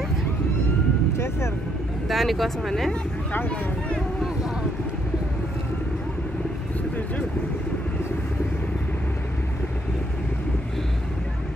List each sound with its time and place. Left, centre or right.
1.1 s vehicle: left
2.0 s speech: centre